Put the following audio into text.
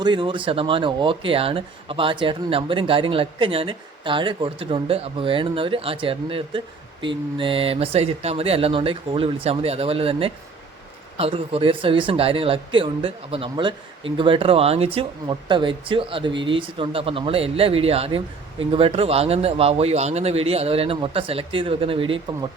100% ഓക്കെയാണ്. അപ്പോൾ ആ ചേട്ടന്റെ നമ്പരും കാര്യങ്ങളൊക്കെ ഞാൻ താഴെ കൊടുത്തിട്ടുണ്ട്. അപ്പോൾ വേണ്ടുന്നവർ ആ ചേട്ടന്റെ അടുത്ത് പിന്നെ മെസ്സേജ് ഇട്ടാൽ മതി, അല്ലെന്നുണ്ടെങ്കിൽ കോൾ വിളിച്ചാൽ മതി. അതുപോലെ തന്നെ അവർക്ക് കൊറിയർ സർവീസും കാര്യങ്ങളൊക്കെ ഉണ്ട്. അപ്പോൾ നമ്മൾ ഇൻക്യുബേറ്റർ വാങ്ങിച്ചു, മുട്ട വെച്ചു, അത് വിരിയിച്ചിട്ടുണ്ട്. അപ്പോൾ നമ്മൾ എല്ലാ വീഡിയോ ആദ്യം ഇൻക്യുബേറ്റർ പോയി വാങ്ങുന്ന വീഡിയോ, അതുപോലെ തന്നെ മുട്ട സെലക്ട് ചെയ്ത് വെക്കുന്ന വീഡിയോ, ഇപ്പം മുട്ട.